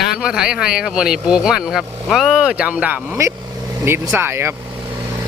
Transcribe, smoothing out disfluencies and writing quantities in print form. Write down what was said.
การมาไถให้ครับวันนี้ปลูกมันครับเออจำดามมิดดินทรายครับ